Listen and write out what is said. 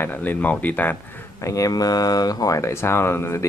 Đã lên màu titan. Anh em hỏi tại sao là để.